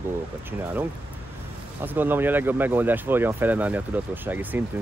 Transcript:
Dolgokat csinálunk. Azt gondolom, hogy a legjobb megoldás valahogyan felemelni a tudatossági szintünket.